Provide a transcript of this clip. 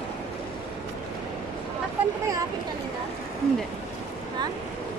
Takpan ko ba yung akin kanina? Hindi. Ha?